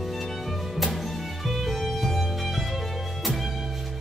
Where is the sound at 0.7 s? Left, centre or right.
Centre.